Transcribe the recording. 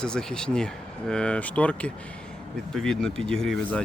Захисні шторки, відповідно підігріви заднього.